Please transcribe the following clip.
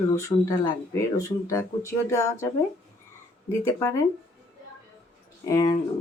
রসুনটা লাগবে, রসুনটা কুচিও দেওয়া যাবে, দিতে পারেন।